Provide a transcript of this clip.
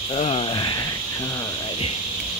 Alrighty.